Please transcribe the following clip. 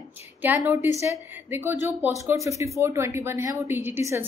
क्या नोटिस है? देखो, जो पोस्ट कोड 5421 है वो टीजीटी।